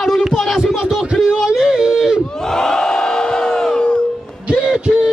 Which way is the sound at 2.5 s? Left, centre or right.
Centre.